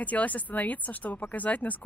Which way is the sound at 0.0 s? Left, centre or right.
Left.